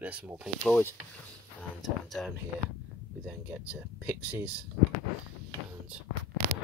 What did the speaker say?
There's some more Pink Floyd, and down here we then get to Pixies and.